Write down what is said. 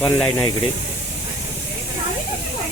पण लाईन आहे इकडे.